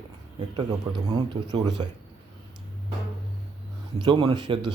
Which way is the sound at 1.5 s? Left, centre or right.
Centre.